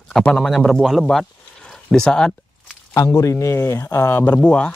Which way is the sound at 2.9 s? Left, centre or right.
Left.